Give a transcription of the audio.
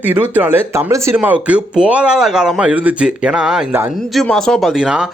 24 தமிழ் சினிமாவுக்கு போதாத காலமாக இருந்துச்சு. ஏன்னா இந்த 5 மாதம் பார்த்தீங்கன்னா